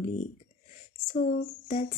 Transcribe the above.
League. So that's